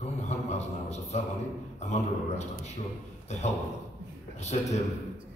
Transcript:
Going 100 miles an hour is a felony. I'm under arrest, I'm sure. The hell with it. I said to him,